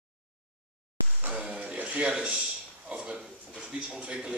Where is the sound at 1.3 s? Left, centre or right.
Right.